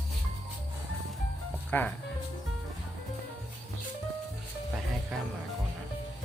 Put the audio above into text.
ค่า ไปให้ค่าหมาก่อนนะ